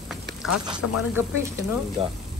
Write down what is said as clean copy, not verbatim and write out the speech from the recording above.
Asta se mănâncă pește, nu? Da.